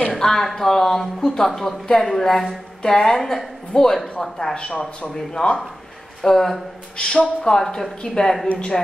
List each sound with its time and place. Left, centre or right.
0.1 s speech: centre
4.6 s speech: left
6.2 s speech: centre
7.0 s speech: left